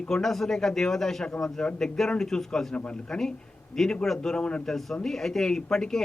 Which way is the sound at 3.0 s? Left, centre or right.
Centre.